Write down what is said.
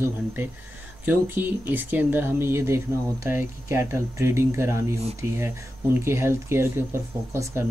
घंटे, क्योंकि इसके अंदर हमें ये देखना होता है कि कैटल ब्रीडिंग करानी होती है, उनके हेल्थ केयर के ऊपर फोकस करना।